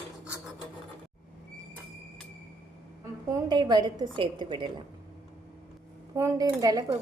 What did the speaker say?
பூண்டை வறுத்து சேர்த்து விடலாம். பூண்டு இந்த அளவு.